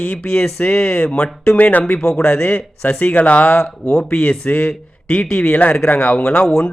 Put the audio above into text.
EPS மட்டுமே நம்பி போகக்கூடாது. சசிகலா, ஓபிஎஸ், டிடிவி எல்லாம் இருக்கிறாங்க. அவங்கெல்லாம்.